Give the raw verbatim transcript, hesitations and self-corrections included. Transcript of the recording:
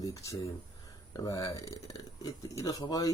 দেখছেন, বা এরা সবাই।